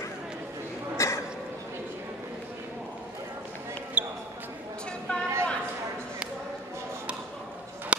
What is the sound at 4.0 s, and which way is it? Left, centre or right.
Basketball bounce, right.